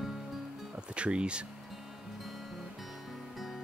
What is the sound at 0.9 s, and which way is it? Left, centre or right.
Speech, right.